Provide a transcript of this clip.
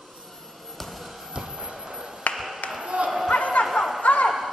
Allez, Nathan, allez.